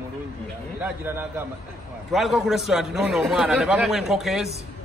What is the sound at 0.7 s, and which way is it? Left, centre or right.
A man's voice, centre.